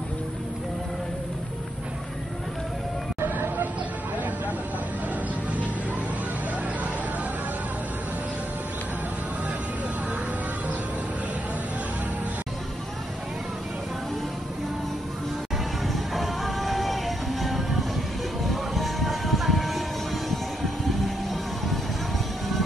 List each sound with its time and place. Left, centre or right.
3.2 s vehicle: right
15.9 s music: centre